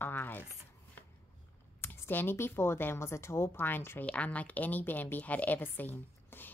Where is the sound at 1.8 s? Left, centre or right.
Left.